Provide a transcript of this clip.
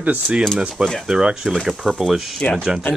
To see in this, but they're actually like a purplish magenta.